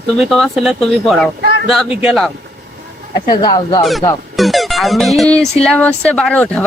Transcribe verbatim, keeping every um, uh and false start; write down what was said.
তুমি তোমার ছেলে তুমি পড়াও না, আমি গেলাম। আচ্ছা যাও যাও যাও। আমি ছিলাম হচ্ছে বারোটা।